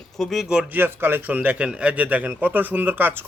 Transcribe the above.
খুবই gorgeous collection. দেখেন, এই যে দেখেন কত সুন্দর কাজ।